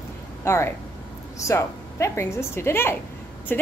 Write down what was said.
All right, so that brings us to today.